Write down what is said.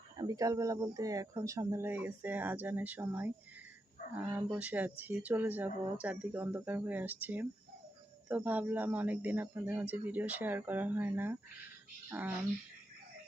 বিকালবেলা বলতে এখন সন্ধ্যা লেগে গেছে, আজানের সময়। বসে আছি, চলে যাব, চারদিকে অন্ধকার হয়ে আসছে। তো ভাবলাম অনেকদিন আপনাদের মাঝে ভিডিও শেয়ার করা হয় না।